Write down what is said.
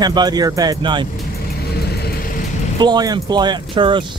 Cambodia a bad name. Fly in, fly out tourists.